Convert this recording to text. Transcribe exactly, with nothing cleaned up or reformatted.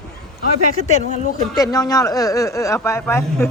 เอาไอ้แพ้ขึ้นเต้นมันลูกขึ้นเต้นย่อๆเลยเออเออเออเอาไปไป